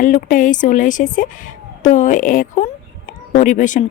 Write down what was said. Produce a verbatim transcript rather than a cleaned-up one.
লুকটা এই চলে এসেছে। তো এখন পরিবেশন।